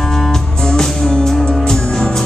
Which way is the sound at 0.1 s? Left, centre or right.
Centre.